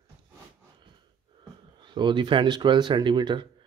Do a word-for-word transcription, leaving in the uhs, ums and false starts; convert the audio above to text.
So the fan is twelve centimeter.